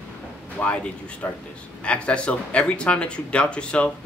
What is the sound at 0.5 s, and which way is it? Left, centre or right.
Speech, centre.